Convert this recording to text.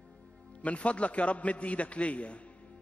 من فضلك يا رب مد إيدك ليا.